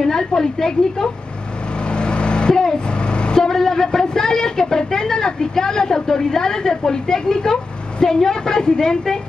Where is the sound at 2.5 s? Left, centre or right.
Centre.